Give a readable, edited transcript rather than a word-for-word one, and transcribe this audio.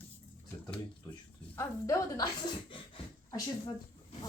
Це 3, то 4. А де 11? А ще два.